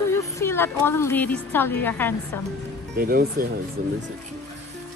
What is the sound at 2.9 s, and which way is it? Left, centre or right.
Speech, right.